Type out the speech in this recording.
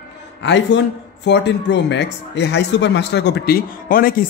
IPhone 14 pro max এই high super master কপিটি অনেক।